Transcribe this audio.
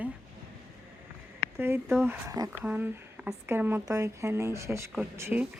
তো এই তো এখন আজকের মতো এখানেই শেষ করছি।